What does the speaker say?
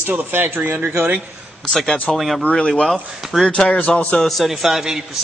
Still the factory undercoating. Looks like that's holding up really well. Rear tire is also 75-80%